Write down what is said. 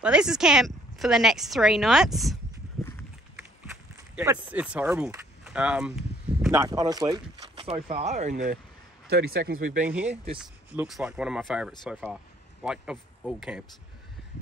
Well, this is camp for the next 3 nights. Yeah, it's horrible. No, honestly, so far in the 30 seconds we've been here, this looks like one of my favourites so far, like of all camps.